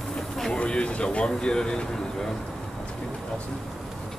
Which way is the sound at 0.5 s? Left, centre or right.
Left.